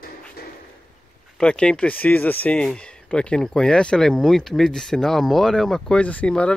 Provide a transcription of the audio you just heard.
Para quem precisa, assim, para quem não conhece, ela é muito medicinal. A amora é uma coisa assim maravilhosa.